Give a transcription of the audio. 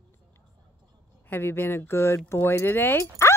Have you been a good boy today?